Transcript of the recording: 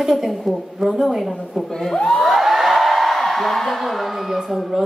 하게 된 곡 Runaway라는 곡을 Run Devil Run에 이어서.